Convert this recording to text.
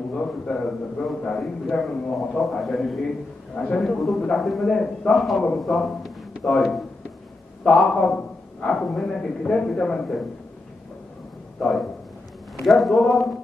وزارة التربية والتعليم بتعمل مناقصات عشان الايه؟ عشان الكتب بتاعت المدارس، صح ولا مش صح؟ طيب تعاقد، هاخد منك الكتاب بثمن كذا. طيب جاب دولار.